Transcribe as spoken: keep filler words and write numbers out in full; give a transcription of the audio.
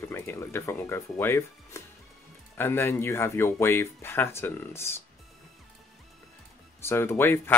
Of making it look different, we'll go for wave. And then you have your wave patterns. So the wave